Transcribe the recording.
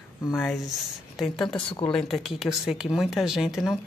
Mas tem tanta suculenta aqui que eu sei que muita gente não